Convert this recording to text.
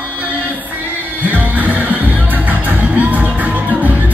Realmente rainha, ela tava comigo.